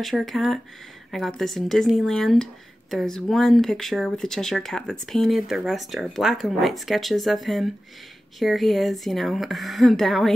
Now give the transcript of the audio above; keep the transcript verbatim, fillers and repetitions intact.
Cheshire Cat. I got this in Disneyland. There's one picture with the Cheshire Cat that's painted. The rest are black and white sketches of him. Here he is, you know, bowing.